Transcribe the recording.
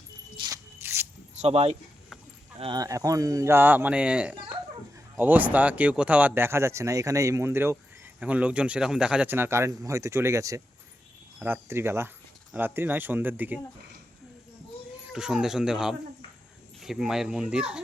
সবাই এখন যা মানে অবস্থা, কেউ কোথাও আর দেখা যাচ্ছে না। এখানে এই মন্দিরেও এখন লোকজন সেরকম দেখা যাচ্ছে না, কারেন্ট হয়তো চলে গেছে রাত্রিবেলা, রাত্রি নয় সন্ধ্যের দিকে, একটু সন্ধে সন্ধে ভাব। খেপি মায়ের মন্দির।